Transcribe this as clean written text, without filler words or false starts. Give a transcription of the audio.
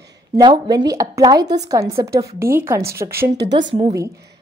Now, when we apply this concept of deconstruction to this movie,